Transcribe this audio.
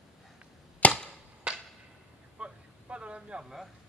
Pas dans la merde là.